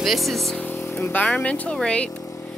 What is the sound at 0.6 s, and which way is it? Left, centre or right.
Speech, left.